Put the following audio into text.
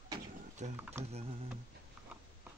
Da, da, da.